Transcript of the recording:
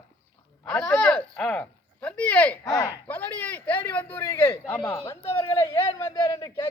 ஆனால் தந்தியை பழனியை தேடி வந்துள்ளீர்கள். ஆமா. வந்தவர்களை ஏன் வந்தேன் என்று.